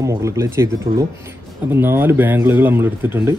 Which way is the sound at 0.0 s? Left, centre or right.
Centre.